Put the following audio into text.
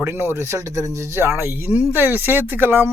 அப்படின்னு ஒரு ரிசல்ட் தெரிஞ்சிச்சு. ஆனால் இந்த விஷயத்துக்கெல்லாம்.